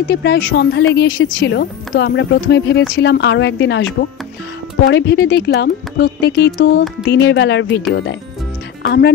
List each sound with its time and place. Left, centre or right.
0.1 s a woman's voice: left